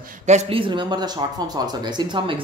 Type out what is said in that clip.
Guys, please remember the short forms also, guys. In some